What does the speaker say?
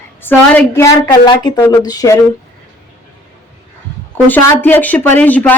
સવારે 11 કલાકે તલોદ શહેર કોષાધ્યક્ષ પરેશભાઈ.